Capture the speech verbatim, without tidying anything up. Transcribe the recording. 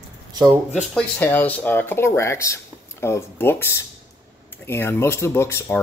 So this place has a couple of racks of books, and most of the books are